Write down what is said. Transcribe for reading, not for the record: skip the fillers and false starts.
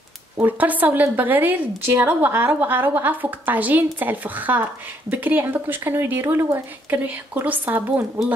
والقرصه ولا البغرير تجي روعه روعه روعه فوق الطاجين تاع الفخار. بكري عمبك مش كانوا يديروا له، كانوا يحكوا له الصابون والله.